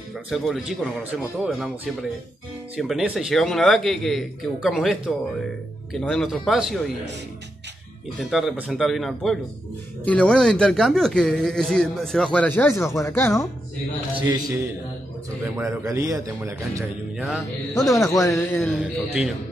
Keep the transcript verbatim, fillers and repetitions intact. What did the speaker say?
Al ser pueblo chico nos conocemos todos, andamos siempre, siempre en esa y llegamos a una edad que, que, que buscamos esto, eh, que nos den nuestro espacio y intentar representar bien al pueblo. Y lo bueno del intercambio es que es decir, se va a jugar allá y se va a jugar acá, ¿no? Sí, sí, nosotros tenemos la localía, tenemos la cancha iluminada. ¿Dónde van a jugar? En el, en el Faustino.